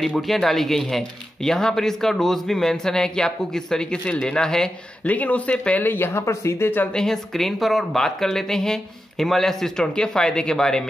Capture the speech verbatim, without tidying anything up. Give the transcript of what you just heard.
बूटियां डाली गई हैं। यहाँ पर इसका डोज भी मेंशन है कि आपको किस तरीके से लेना है, लेकिन उससे पहले यहाँ पर सीधे चलते हैं स्क्रीन पर और बात कर लेते हैं हिमालय सिस्टोन के फायदे के बारे में।